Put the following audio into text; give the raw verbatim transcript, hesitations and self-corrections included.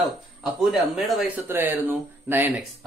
അപ്പുവിന്റെ അമ്മയുടെ വയസ്സ് എത്രയായിരുന്നു? Nine X.